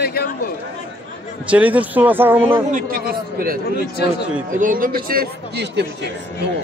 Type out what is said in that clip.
Necha litr suti bor buni? 12 litr sut beradi. 12 litr. Odamdan bir şey sut yeyishdi bir şey. Tamam.